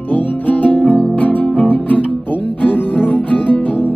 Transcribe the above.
Pum pum. Pum pururum pum pum.